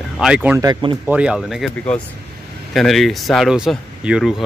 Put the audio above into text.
I contact पनि परिहाल्दैन क्या, because त्यहाँनिर स्याडो छ यो रुख।